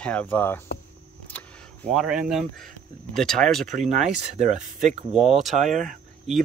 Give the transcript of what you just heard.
Have water in them. The tires are pretty nice. They're a thick wall tire.